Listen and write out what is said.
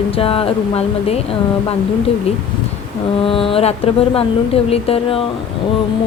रुमालमध्ये बांधून ठेवली. रात्रभर बांधून ठेवली तर.